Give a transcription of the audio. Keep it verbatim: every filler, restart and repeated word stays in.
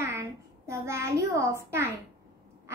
The value of time.